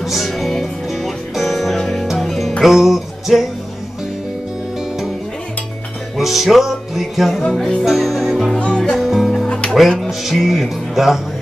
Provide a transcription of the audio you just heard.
No, the day will shortly come when she and I.